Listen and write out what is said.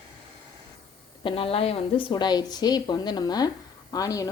இப்போ நல்லாவே வந்து சூடாயிடுச்சு. இப்போ வந்து நம்ம ஆனியனும்